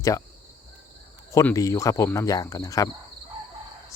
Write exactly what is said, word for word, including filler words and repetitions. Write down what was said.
จะ ข้นดีอยู่ครับผมน้ำยางกันนะครับ